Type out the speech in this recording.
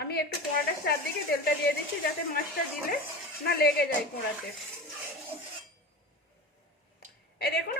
আমি একটু কোড়াটার চারদিকে তেলটা দিয়ে দিচ্ছি যাতে মাছটা দিলে না লেগে যায় কোড়াতে। এই দেখুন।